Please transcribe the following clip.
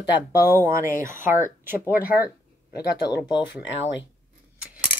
That bow on a heart, chipboard heart. I got that little bow from Allie.